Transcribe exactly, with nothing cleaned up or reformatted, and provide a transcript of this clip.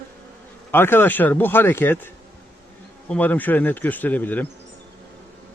Arkadaşlar, bu hareket, umarım şöyle net gösterebilirim.